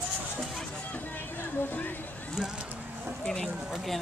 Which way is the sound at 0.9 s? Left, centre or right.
Left.